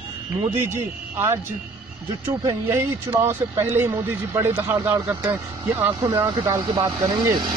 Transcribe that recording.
मोदी जी आज जो चुप हैं, यही चुनाव से पहले ही मोदी जी बड़े दहाड़ दहाड़ करते हैं कि आंखों में आंख डाल के बात करेंगे।